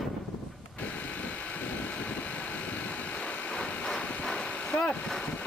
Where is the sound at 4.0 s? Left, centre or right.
Left.